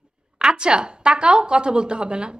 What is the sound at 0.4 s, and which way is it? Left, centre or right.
A woman's voice, right.